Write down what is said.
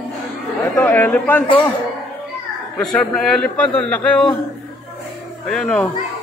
Ito, elephant oh. Preserve na elephant, ang laki oh. Ayan oh.